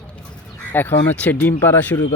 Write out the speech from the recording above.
এখন হচ্ছে ডিম পাড়া শুরু।